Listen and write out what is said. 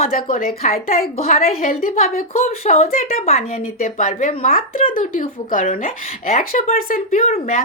মজা করে খায়। তাই ঘরে হেলদিভাবে খুব সহজে এটা বানিয়ে নিতে পারবে মাত্র দুটি উপকরণে। 100% পিওর।